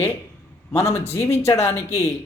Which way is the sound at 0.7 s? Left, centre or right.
Left.